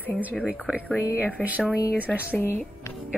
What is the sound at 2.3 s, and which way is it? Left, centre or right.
Speech, left.